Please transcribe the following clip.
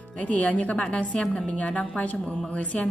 Đấy thì như các bạn đang xem là mình đang quay cho mọi người xem.